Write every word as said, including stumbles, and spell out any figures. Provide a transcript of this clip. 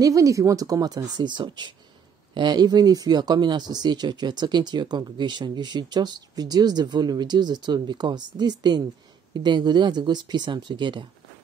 Even if you want to come out and say such, uh, even if you are coming out to say church, you are talking to your congregation, you should just reduce the volume, reduce the tone, because this thing, you then go there to go piece them together.